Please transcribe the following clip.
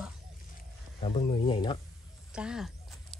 มาเบิ่งหน่วยใหญ่เนาะ จ้า